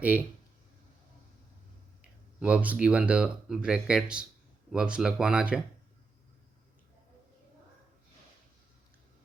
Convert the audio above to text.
A. Verbs given the brackets, verbs લખવાના છે.